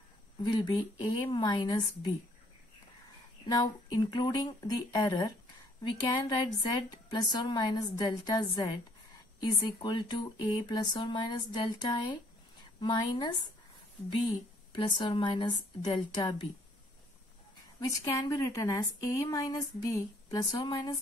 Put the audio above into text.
will be A minus B. Now including the error, we can write Z plus or minus delta Z is equal to A plus or minus delta A minus B plus or minus delta B, which can be written as A minus B plus or minus